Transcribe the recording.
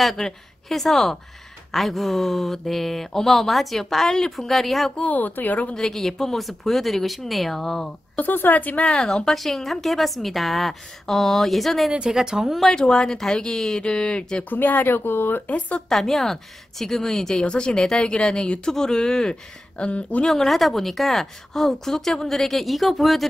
생각을 해서 아이고, 네, 어마어마하지요. 빨리 분갈이하고 또 여러분들에게 예쁜 모습 보여드리고 싶네요. 소소하지만 언박싱 함께 해봤습니다. 예전에는 제가 정말 좋아하는 다육이를 이제 구매하려고 했었다면 지금은 이제 6시 내 다육이라는 유튜브를 운영을 하다 보니까 구독자분들에게 이거 보여드릴